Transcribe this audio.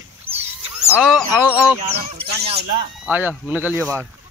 आओ आओ आओ, आजा निकलिए बाहर।